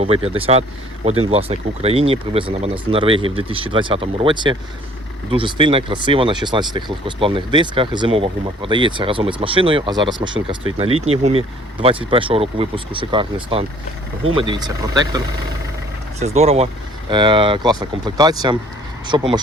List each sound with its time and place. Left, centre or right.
0.0 s speech: centre
16.2 s speech: centre